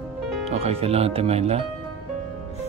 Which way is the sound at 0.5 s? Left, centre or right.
Right.